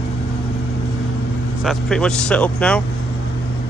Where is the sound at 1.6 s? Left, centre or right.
Centre.